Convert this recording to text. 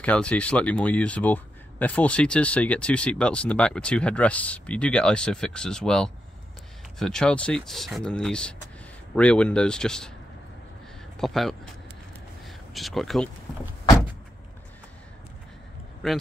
Practicality, slightly more usable. They're four-seaters, so you get two seat belts in the back with two headrests, but you do get ISOFIX as well for the child seats, and then these rear windows just pop out, which is quite cool. Rear